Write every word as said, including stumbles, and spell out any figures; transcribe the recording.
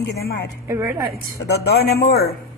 Né, Mari? É verdade. É dodói, né, amor?